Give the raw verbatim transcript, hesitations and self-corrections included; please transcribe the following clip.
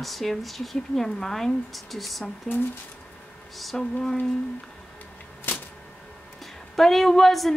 See, at least you're keeping your mind to do something. So boring. But it wasn't.